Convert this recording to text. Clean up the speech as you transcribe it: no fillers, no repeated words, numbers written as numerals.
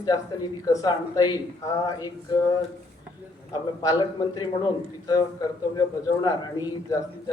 जास्त निधी कसा आणता येईल हा एक आपलं पालकमंत्री म्हणून तिथं कर्तव्य बजावणार आणि जास्तीत जास्त.